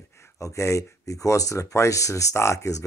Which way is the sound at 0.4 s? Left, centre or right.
Left.